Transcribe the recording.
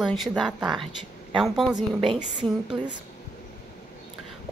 Lanche da tarde. É um pãozinho bem simples.